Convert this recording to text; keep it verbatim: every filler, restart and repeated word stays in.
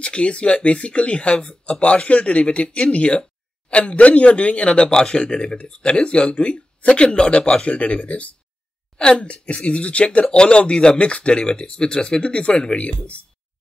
Case you basically have a partial derivative in here, and then you are doing another partial derivative. That is, you are doing second order partial derivatives. And it's easy to check that all of these are mixed derivatives with respect to different variables.